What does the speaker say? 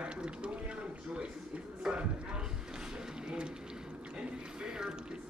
Toenailing joists into the side of the house is just handy. And to be fair, it's